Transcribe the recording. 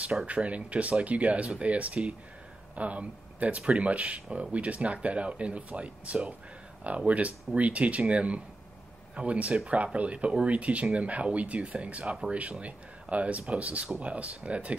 Start training, just like you guys with AST. That's pretty much, we just knocked that out in a flight. So we're just reteaching them, I wouldn't say properly, but we're reteaching them how we do things operationally as opposed to schoolhouse. And that takes